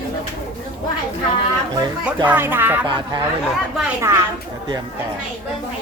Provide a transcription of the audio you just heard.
ว่าให้ถาม ไปจองสปาเท้าไว้เลย ว่าให้ถาม จะเตรียมต่อ